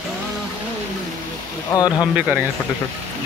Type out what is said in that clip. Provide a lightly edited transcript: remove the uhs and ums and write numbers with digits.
और हम भी करेंगे फोटोशूट।